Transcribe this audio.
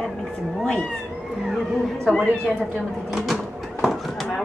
Make some noise. So what did you end up doing with the TV?